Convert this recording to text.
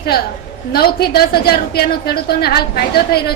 9થી 10 હજાર રૂપિયાનો ખેડૂતોને હાલ ફાયદો થઈ રહ્યો.